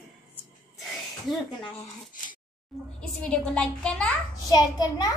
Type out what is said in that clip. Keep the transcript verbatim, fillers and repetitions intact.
रुकना है। इस वीडियो को लाइक करना, शेयर करना।